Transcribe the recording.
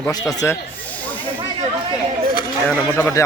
বসতেছে। এখানে মোটামুটি।